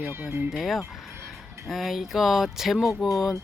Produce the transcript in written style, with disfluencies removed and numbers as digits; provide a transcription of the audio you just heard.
하는데요. 이거 제목은